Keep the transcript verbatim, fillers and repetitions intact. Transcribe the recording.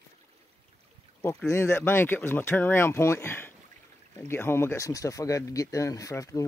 Walked to the end of that bank. It was my turnaround point. I get home, I got some stuff I got to get done before I have to go.